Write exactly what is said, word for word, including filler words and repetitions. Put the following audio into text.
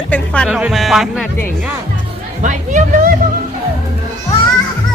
เป็นควันออกมา ควันน่ะเจ๋งอ่ะ มาเยี่ยมเลย